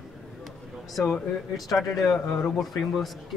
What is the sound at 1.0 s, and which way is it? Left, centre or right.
Speech, left.